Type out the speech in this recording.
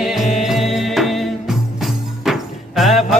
ऐ।